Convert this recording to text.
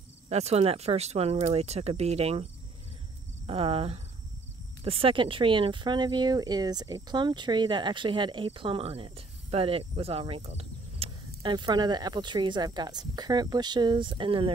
That's when that first one really took a beating. The second tree in front of you is a plum tree that actually had a plum on it, but it was all wrinkled. In front of the apple trees, I've got some currant bushes, and then